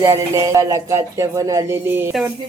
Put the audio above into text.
झालेले आहे. लका आत्या पण आलेली. त्यावरती.